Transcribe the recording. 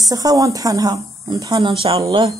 ونطحنها، نطحنها ان شاء الله.